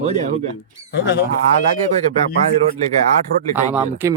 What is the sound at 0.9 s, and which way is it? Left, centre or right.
Speech, left.